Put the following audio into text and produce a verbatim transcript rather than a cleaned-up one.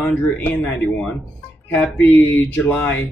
hundred ninety-one. Happy July.